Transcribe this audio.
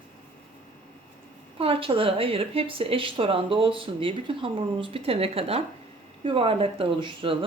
Parçalara ayırıp hepsi eşit oranda olsun diye bütün hamurumuz bitene kadar yuvarlaklar oluşturalım.